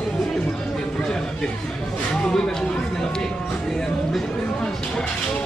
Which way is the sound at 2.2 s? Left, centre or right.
Centre.